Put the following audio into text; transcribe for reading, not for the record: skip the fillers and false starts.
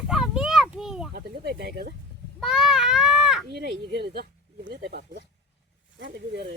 બે ભીયા. હા, તો લેતો ગાય ગા. બા. ઈ નહીં, ઈ ઘરે જા, ઈ લેતા પાછું જા. જા.